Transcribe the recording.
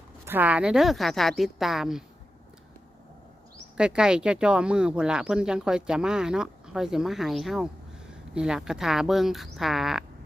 ถาในเด้อค่ะถาติดตาม ใกล้ๆจ่อๆมือพุ่นละเพิ่นจังค่อยจะมาเนาะค่อยจะมาให้เฮา นี่ล่ะกระถาเบิ่งถา